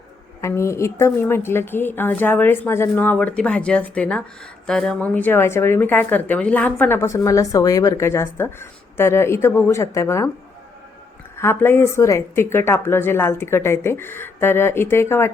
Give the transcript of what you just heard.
आणि इथं मी म्हटलं की ज्यावेळेस माझ्या न आवडती भाजी असते ना, तर मग मी जेवायच्या वेळी मी काय करते, म्हणजे लहानपणापासून मला सवय आहे बरं का जास्त. तर इथं बघू शकताय बघा, हा आपला येसूर आहे तिखट, आपलं जे लाल तिखट आहे ते. तर इथं एका